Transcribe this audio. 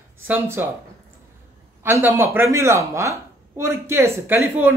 சம்சாரம் அந்த அம்மா பிரமீளா அம்மா ஒரு கேஸ்.